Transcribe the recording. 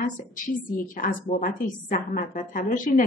چیزیه که از بابتش زحمت و تلاشی.